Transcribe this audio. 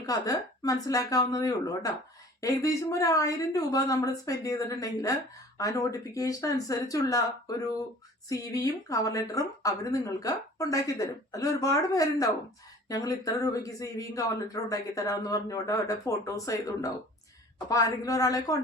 അത് മനസ്സിലാക്കാവുന്നതേ ഉള്ളൂ കേട്ടോ. ഏകദേശം ഒരു 1000 രൂപ നമ്മൾ സ്പെൻഡ് ചെയ്തിട്ടുണ്ടെങ്കിൽ ആ നോട്ടിഫിക്കേഷൻ അനുസരിച്ചുള്ള ഒരു സിവിയും കവർ ലെറ്ററും അവർ നിങ്ങൾക്ക് ഉണ്ടാക്കി തരും. അതിൽ ഒരുപാട് പേരുണ്ടാവും, ഞങ്ങൾ ഇത്ര രൂപയ്ക്ക് സിവിയും കവർ ലെറ്ററും ഉണ്ടാക്കി തരാമെന്ന് പറഞ്ഞുകൊണ്ട് അവരുടെ ഫോട്ടോസ് ചെയ്തുണ്ടാവും. അപ്പൊ ആരെങ്കിലും ഒരാളെ.